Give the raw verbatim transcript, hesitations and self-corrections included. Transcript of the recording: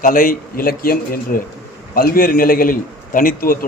கலை, இலக்கியம் என்று பல்வேறு நிலைகளில் தனித்துவத்துடன்.